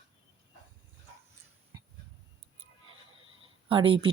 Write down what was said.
আর এই।